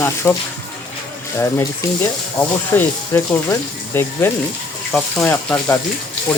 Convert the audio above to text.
নাশক মেডিসিন দিয়ে অবশ্যই স্প্রে করবেন। দেখবেন সবসময় আপনার গাভী।